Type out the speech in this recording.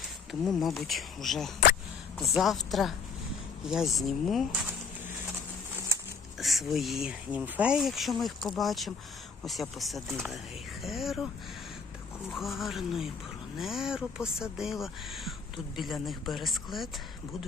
Тому, мабуть, вже завтра я зніму свої німфеї, якщо ми їх побачимо. Ось я посадила гейхеру, таку гарну, і брунеру посадила. Тут біля них бересклет. Буду.